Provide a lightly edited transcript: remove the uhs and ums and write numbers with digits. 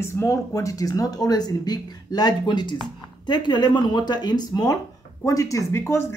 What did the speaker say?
Small quantities, not always in big, large quantities. Take your lemon water in small quantities because